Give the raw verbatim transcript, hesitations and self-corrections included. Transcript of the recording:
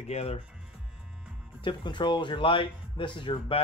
Together. Your tipple controls, your light. This is your back.